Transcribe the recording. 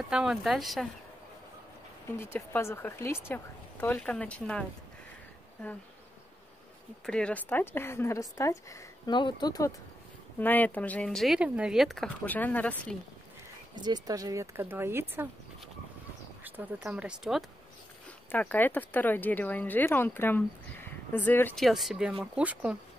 Там вот дальше, видите, в пазухах листьев только начинают прирастать, нарастать. Но вот тут вот на этом же инжире, на ветках уже наросли. Здесь тоже ветка двоится, что-то там растет. Так, а это второе дерево инжира, он прям завертел себе макушку.